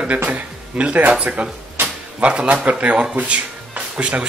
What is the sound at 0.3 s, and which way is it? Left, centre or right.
Speech, right.